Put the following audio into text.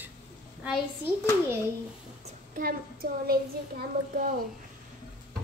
I see the turn into chemical.